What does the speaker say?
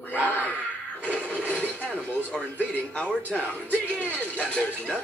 Wow. The animals are invading our town. Dig in! And there's nothing.